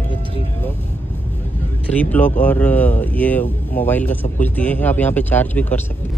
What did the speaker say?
ये three plug और ये मोबाइल का सब कुछ दिए हैं, आप यहाँ पे चार्ज भी कर सकते हैं।